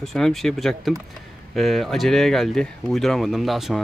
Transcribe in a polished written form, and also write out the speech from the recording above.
Profesyonel bir şey yapacaktım. Aceleye geldi. Uyduramadım. Daha sonra.